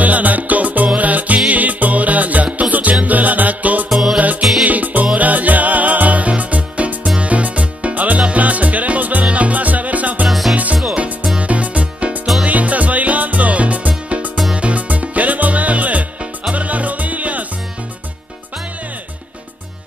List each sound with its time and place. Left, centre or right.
0.0 s music: right
3.9 s music: centre
4.2 s music: right
10.2 s music: centre
10.5 s music: right
14.8 s music: right